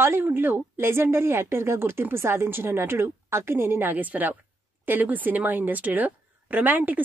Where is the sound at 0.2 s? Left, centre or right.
Right.